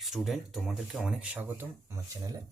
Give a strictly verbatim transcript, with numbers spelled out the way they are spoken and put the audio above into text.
Student, তোমাদেরকে অনেক স্বাগতম আমার চ্যানেলে।